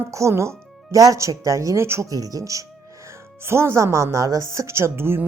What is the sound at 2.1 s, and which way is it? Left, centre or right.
Speech, right.